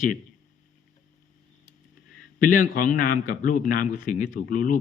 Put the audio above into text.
จิต เป็นเรื่องของนามกับรูปนามคือสิ่งที่ถูกรู้รูป